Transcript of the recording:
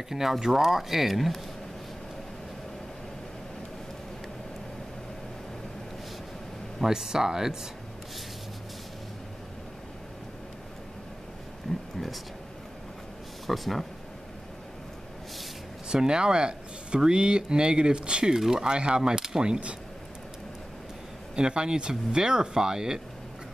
I can now draw in my sides. Missed. Close enough. So now at 3, -2, I have my point. And if I need to verify it,